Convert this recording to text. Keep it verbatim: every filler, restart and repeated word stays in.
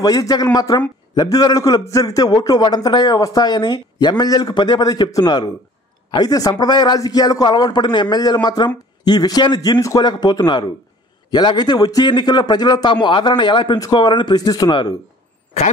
YS Jagan మాత్రం లబ్ధిదారులకు లబ్ధి జరిగితే ఓట్లు వాటంతటవే వస్తాయని ఎమ్మెల్యేలకు పదే పదే చెప్తున్నారు. అయితే సంప్రదాయ రాజకీయాలకు అలవాటు పడిన ఎమ్మెల్యేలు మాత్రం ఈ విషయాన్ని జీర్ణించుకోలేకపోతున్నారు. ఎలాగైతే వచ్చే ఎన్నికల్లో ప్రజల్లో తాము ఆదరణ ఎలా పెంచుకోవాలని ప్రశ్నిస్తున్నారు.